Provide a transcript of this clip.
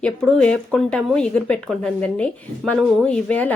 ఎప్పుడు వేపుకుంటాము, ఎగురు పెట్టుకుంటాం. మనము ఈవేళ.